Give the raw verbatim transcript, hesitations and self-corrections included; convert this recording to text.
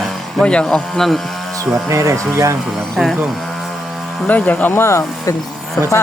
บ่อยากออกนั่น สวดให้ได้สุอย่างพุ่นล่ะเบิ่งท่ง เลยอยากเอามาเป็นสะพาน